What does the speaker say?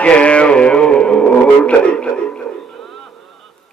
কেউ নাই।